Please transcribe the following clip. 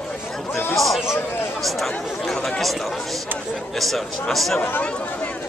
ქურდების სტატუსი, ქალაქის სტატუსი. ეს არის ასევე.